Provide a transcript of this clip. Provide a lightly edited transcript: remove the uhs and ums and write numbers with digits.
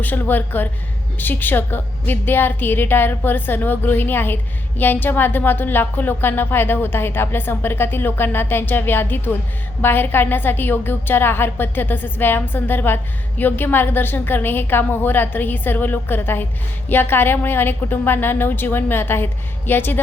Social worker, शिक्षक, विद्यार्थी, retire person व गृहिणी आहेत. यांच्या माध्यमातून लाखो लोकांना फायदा होत आहे. आपल्या संपर्कातील लोकांना त्यांच्या व्याधीतून बाहेर काढण्यासाठी योग्य उपचार, आहार, पथ्य तसेच व्यायाम संदर्भात योग्य मार्गदर्शन करणे हे काम अहोरात्र ही सर्व लोक करत आहेत. या कार्यामुळे अनेक कुटुंबांना नवजीवन मिळत आहेत. याची.